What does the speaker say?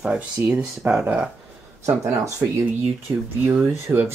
5C. This is about something else for you YouTube viewers who have